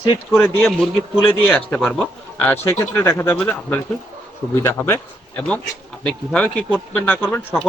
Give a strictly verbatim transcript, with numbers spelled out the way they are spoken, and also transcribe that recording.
Set করে দিয়ে মুরগি তুলে দিয়ে আসতে পারবো। আর সেক্ষেত্রে দেখা যাবে যে আপনার একটু সুবিধা হবে এবং আপনি কিভাবে কি করবেন না করবেন সকল।